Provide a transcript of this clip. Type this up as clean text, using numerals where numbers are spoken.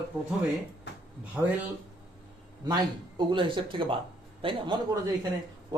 প্রথমে ভাওয়েল নাই, ওগুলো হিসাব থেকে বাদ, তাই না? মনে করো যে এখানে